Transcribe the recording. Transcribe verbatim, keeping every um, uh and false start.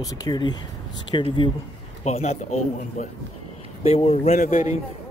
Security, security view. Well, not the old one, but they were renovating.